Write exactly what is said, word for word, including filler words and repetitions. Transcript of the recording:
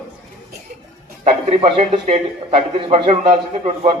Thirty three percent state thirty three percent ఉండాల్సింది twenty four.